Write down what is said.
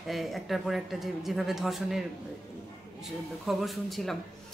একটার পর একটা যেভাবে ধর্ষণের খবর শুনছিলাম।